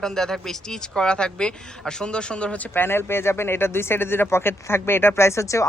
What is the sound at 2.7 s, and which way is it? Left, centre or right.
Speech, left.